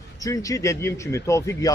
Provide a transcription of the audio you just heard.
Çünki dediyim kimi Tofiq.